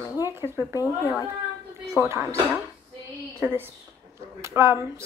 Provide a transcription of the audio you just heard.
Here because we've been here like 4 times now. So this.